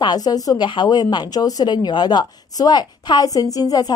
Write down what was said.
打算送给还未满周岁的女儿的。此外，他还曾经在采